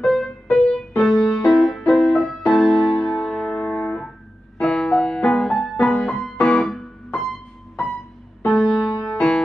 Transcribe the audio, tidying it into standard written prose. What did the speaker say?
(no speech)